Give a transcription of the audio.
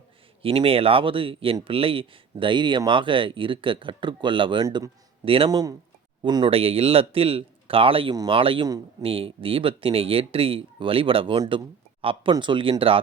இனிமேலாவது என் பிள்ளை தைரியமாக இருக்க கற்றுக்கொள்ள வேண்டும். தினமும் உன்னுடைய இல்லத்தில் காலையும் மாலையும் நீ தீபத்தினை ஏற்றி வழிபட வேண்டும். அப்பன் சொல்கின்ற.